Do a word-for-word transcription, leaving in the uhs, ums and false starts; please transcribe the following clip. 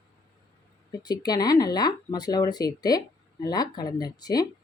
இப்போ சிக்கனை நல்லா மசாலாவோடு சேர்த்து நல்லா கலந்தாச்சு.